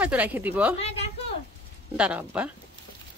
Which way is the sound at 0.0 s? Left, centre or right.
Centre.